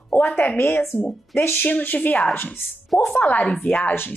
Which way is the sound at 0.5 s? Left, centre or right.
Left.